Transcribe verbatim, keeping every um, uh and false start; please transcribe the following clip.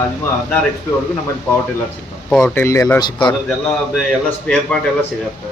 ಹದಿನಾರು H P ವರೆಗೂ ನಮ್ಮಲ್ಲಿ ಪವರ್ ಟಿಲ್ಲರ್ ಸಿಗ್ತಾವೆ. ಪವರ್ ಟಿಲ್ಲರ್ ಎಲ್ಲ ಸಿಗ್ತಾವೆ. ಅದ್ರದ್ದೆಲ್ಲ ಬೆ- ಎಲ್ಲ ಸ್ಪೇರ್ ಪಾರ್ಟ್ ಎಲ್ಲ ಸಿಗತ್ತೆ.